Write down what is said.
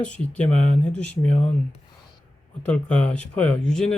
수 있게만 해두시면 어떨까 싶어요. 유지는.